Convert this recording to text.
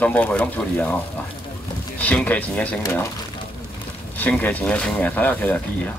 全部货拢出去啊吼！先摕钱的先赢，先摕钱的先赢，台仔摕来去啊。